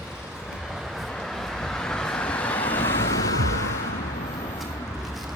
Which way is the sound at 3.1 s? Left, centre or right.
Left.